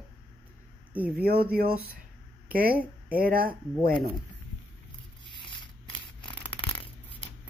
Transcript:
Y vio Dios que era bueno.